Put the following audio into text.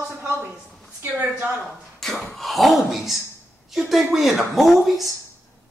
Some homies. Let's get rid of Donald. Homies? You think we in the movies?